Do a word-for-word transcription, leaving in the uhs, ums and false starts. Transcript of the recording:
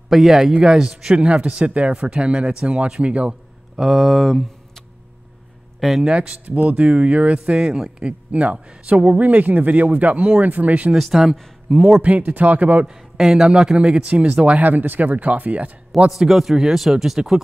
But yeah, you guys shouldn't have to sit there for ten minutes and watch me go, um, and next we'll do urethane, like, no. So we're remaking the video. We've got more information this time, more paint to talk about, and I'm not gonna make it seem as though I haven't discovered coffee yet. Lots to go through here, so just a quick